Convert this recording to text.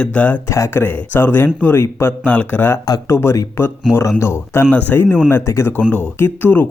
ಇದ್ದ ಥ್ಯಾಕರೆ 1824ರ ಅಕ್ಟೋಬರ್ 23ರಂದು ತನ್ನ ಸೈನ್ಯವನ್ನ ತೆಗೆದುಕೊಂಡು ಕಿತ್ತೂರು.